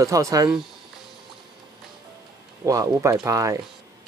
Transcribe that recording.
套餐，哇，500%哎。